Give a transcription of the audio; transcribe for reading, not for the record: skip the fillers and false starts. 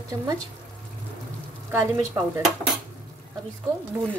चम्मच काली मिर्च पाउडर। अब इसको भून।